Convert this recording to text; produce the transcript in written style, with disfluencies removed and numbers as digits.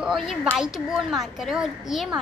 और ये white board marker है और ये।